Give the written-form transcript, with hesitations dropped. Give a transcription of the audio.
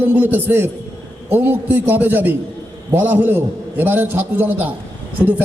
আন্দোলনগুলোতে স্রেফ অমুক তুই কবে যাবি বলা হলেও এবারের ছাত্র জনতা শুধু।